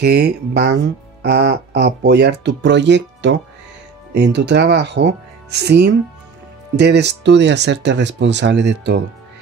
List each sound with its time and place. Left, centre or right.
0.0 s speech: right